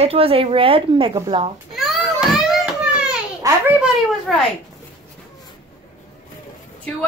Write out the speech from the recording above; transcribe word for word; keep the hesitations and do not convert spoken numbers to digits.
It was a red Mega Block. No, I was right. Everybody was right. Two.